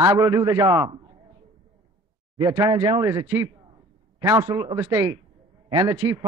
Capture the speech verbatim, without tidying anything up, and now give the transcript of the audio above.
I will do the job. The Attorney General is the chief counsel of the state and the chief.